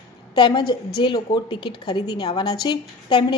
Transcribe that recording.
તેમજ જે લોકો ટિકિટ ખરીદીને આવવાના છે તેમણે.